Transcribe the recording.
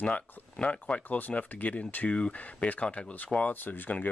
Not quite close enough to get into base contact with the squad, so he's going to